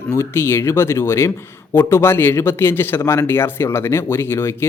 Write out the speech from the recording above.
170 രൂപ വരെയും ഒട്ടുപാൽ 75% DRC ഉള്ളതിന് ഒരു കിലോയ്ക്ക്